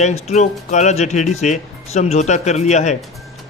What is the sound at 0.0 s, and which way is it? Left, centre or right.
A man's voice, left.